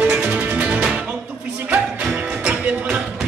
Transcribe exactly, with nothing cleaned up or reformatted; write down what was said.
Con tu física, cambia toda tu